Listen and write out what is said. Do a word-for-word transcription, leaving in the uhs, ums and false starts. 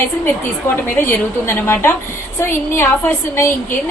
మీరు తీసుకోవటం అయితే జరుగుతుంది అనమాట. సో ఇన్ని ఆఫర్స్ ఉన్నాయి, ఇంకేం.